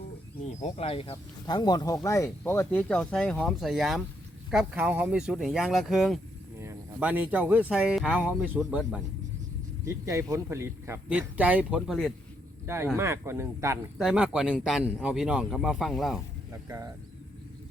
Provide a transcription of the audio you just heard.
นี่6 ไร่ครับ ทั้งหมด6ไร่ ปกติเจ้าใส่หอมสยาม กับขาวหอมวิสุทธิ์นี่อย่างละครึ่ง แม่นครับ บานี้เจ้าคือใส่ขาวหอมวิสุทธิ์เบิดบานี้ ติดใจผลผลิตครับ ติดใจผลผลิต ได้มากกว่า1 ตัน ได้มากกว่า1 ตัน เอาพี่น้องครับมาฟังเล่า แล้วก็